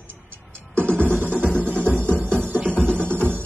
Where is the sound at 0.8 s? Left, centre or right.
Right.